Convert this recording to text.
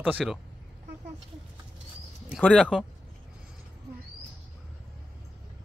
পাতা ছিঁড়ো, খড়ি রাখো।